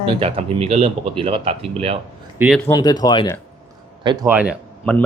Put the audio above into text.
เนื่องจากทำเคมีก็เริ่มปกติแล้วก็ตัดทิ้งไปแล้ว ทีนี้ช่วงท้ายทอยเนี่ย มัน